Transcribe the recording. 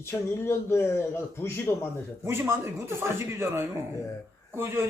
2001년도에 가서 부시도 만나셨다. 무심한 그것도 사실이잖아요. 예. 그 저.